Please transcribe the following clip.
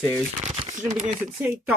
Series. Christian begins to take